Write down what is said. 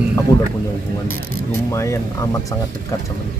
Aku udah punya hubungan lumayan amat sangat dekat sama dia.